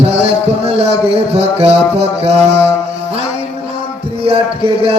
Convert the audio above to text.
এখন লাগে ফাঁকা ফাঁকা। আইন মন্ত্রী আটকে গেল।